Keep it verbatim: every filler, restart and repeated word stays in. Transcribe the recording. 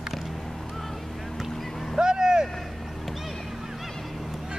¡Dale!